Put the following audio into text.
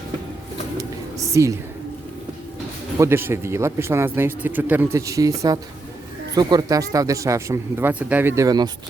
Сіль подешевіла, пішла на знижці 14,60. Цукор теж став дешевшим, 29,90.